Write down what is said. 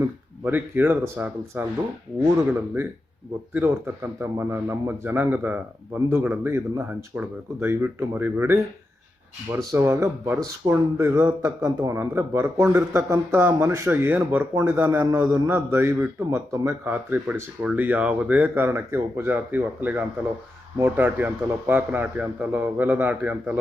ಬರೀ ಕೇಳಿದ್ರೆ ಸಾಲದು, ಊರುಗಳಲ್ಲಿ ಗೊತ್ತಿರೋರ್ತಕ್ಕಂಥ ನಮ್ಮ ಜನಾಂಗದ ಬಂಧುಗಳಲ್ಲಿ ಇದನ್ನು ಹಂಚ್ಕೊಳ್ಬೇಕು. ದಯವಿಟ್ಟು ಮರಿಬೇಡಿ. ಬರ್ಸೋವಾಗ ಬರ್ಸ್ಕೊಂಡಿರತಕ್ಕಂಥವನು, ಅಂದರೆ ಬರ್ಕೊಂಡಿರ್ತಕ್ಕಂಥ ಮನುಷ್ಯ ಏನು ಬರ್ಕೊಂಡಿದ್ದಾನೆ ಅನ್ನೋದನ್ನು ದಯವಿಟ್ಟು ಮತ್ತೊಮ್ಮೆ ಖಾತ್ರಿಪಡಿಸಿಕೊಳ್ಳಿ. ಯಾವುದೇ ಕಾರಣಕ್ಕೆ ಉಪಜಾತಿ ಒಕ್ಕಲಿಗ ಅಂತಲೋ, ಮೋಟಾಟಿ ಅಂತಲೋ, ಪಾಕನಾಟಿ ಅಂತಲೋ, ವೆಲನಾಟಿ ಅಂತಲೋ.